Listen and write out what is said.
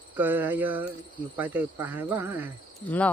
Kơ yơ, yu pai tơ pa hai wa ha. No.